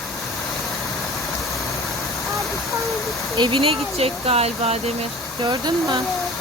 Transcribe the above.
Aa, bir tane bir Evine gidecek galiba Demir. Gördün mü? Evet.